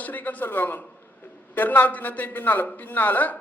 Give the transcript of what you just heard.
தஷ்ரீக்னு சொல்லுவாங்க. பெருநாள் தினத்தை பின்னால.